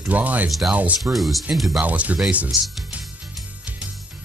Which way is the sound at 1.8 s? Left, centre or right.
Centre.